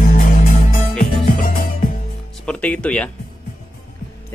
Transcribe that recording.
Oke, seperti itu ya.